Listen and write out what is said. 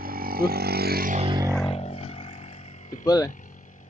Jebol ya.